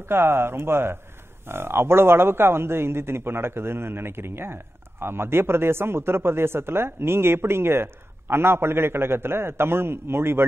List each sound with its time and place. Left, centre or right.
0.1 s speech: right